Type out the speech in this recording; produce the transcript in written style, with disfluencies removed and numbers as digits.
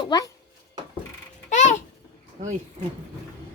ไว้ เฮ้ย.